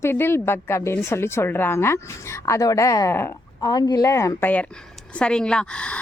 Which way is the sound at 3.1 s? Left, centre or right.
Left.